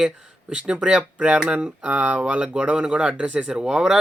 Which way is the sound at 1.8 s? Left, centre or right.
Right.